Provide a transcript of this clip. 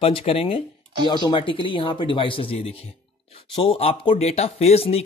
पंच करेंगे, ये ऑटोमेटिकली यहाँ पे डिवाइसेस, ये देखिए। सो आपको डेटा फेस नहीं।